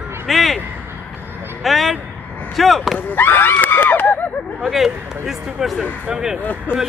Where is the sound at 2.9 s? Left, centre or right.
Left.